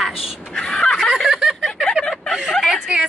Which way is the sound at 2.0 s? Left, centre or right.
Centre.